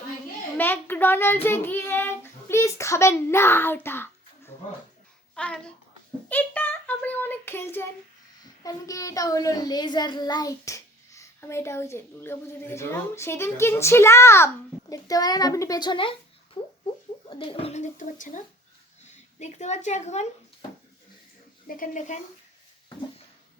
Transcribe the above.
ম্যাকডোনাল্ডসে গিয়ে প্লিজ খাবেন না ওটা। আর এটা আপনি অনেক খেলছেন, কারণ কি এটা হলো লেজার লাইট। আমি এটা ওই যে দুর্গা পুজো দেখেছিলাম, সেদিন কিনছিলাম। দেখতে পারেন আপনি পেছনে, মনে দেখতে পাচ্ছে না, দেখতে পাচ্ছে এখন, দেখেন দেখেন।